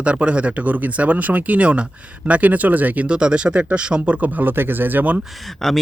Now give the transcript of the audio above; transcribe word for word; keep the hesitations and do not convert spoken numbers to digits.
তারপরে হয়তো একটা গরু কিনছে, আবার অনেক সময় কিনেও না, না কিনে চলে যায়, কিন্তু তাদের সাথে একটা সম্পর্ক ভালো থেকে যায়। যেমন আমি।